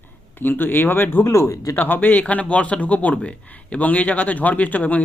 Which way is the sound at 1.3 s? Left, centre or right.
Left.